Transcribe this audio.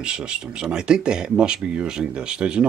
Systems, and I think they must be using this. There's no